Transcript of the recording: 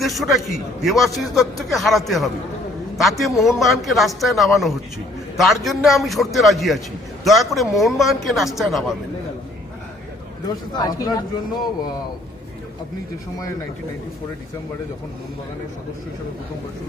উদ্দেশ্যটা কি? দেবাশিস দত্তকে হারাতে হবে, তাতে মোহনবাগানকে রাস্তায় নামানো হচ্ছে, তার জন্য আমি সরতে রাজি আছি। দয়া করে মোহনবাগানকে রাস্তায় নামাবেন। দেবাশিস দা, আপনার জন্য আপনি যে সময় 1994-এ ডিসেম্বরে যখন মোহনবাগানের সদস্য হিসেবে প্রথমবার শুরু